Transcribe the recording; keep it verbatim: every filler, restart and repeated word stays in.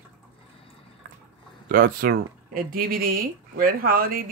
That's a... A D V D, Red Holiday.